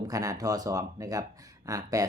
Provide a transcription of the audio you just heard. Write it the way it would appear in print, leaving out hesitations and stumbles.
ขนาดทอ2นะครับ